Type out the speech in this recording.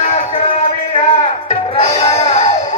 करावा मी ह्या रावणाला.